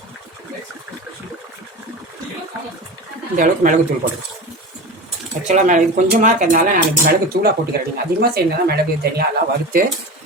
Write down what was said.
இந்த அளவுக்கு மிளகுத்தூள் போட்டுக்கலாம். ஆக்சுவலாக இது கொஞ்சமாக இருக்கிறதுனால நான் மிளகு தூளாக போட்டுக்கிறேன். நீங்கள் அதிகமாக செய்யறதுனால மிளகு தனியாலாம் வறுத்து.